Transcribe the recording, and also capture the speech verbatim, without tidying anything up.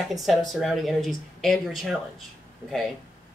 Second set of surrounding energies and your challenge, okay?